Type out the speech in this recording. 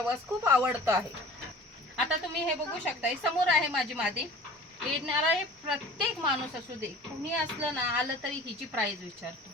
प्रवास खूप आवडतो आहे. आता तुम्ही हे बघू शकता, समोर आहे माझी मादी. येणारा हे प्रत्येक माणूस असू दे, कुणी असलं ना आलं तरी हिची प्राइस विचारतो.